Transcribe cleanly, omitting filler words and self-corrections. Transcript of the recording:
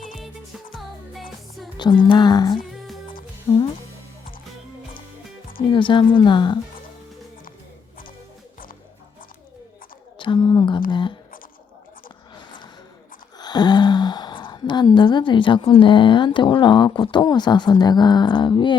좋나? 응? 니도 잠오나? 잠 오는가 봐. 아휴, 난 너희들이 자꾸 내한테 올라와갖고 똥을 싸서 내가 위에.